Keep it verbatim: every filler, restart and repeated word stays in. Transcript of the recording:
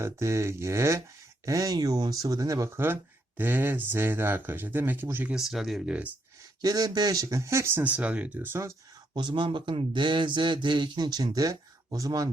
D Y. En yoğun sıvı da ne bakın? D Z'de arkadaşlar. Demek ki bu şekilde sıralayabiliriz. Gelelim B şıkkına. Hepsini sıralıyor diyorsunuz. O zaman bakın D Z D ikinin içinde. O zaman